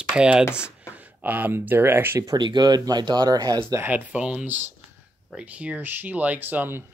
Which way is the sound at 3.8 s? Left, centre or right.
Centre.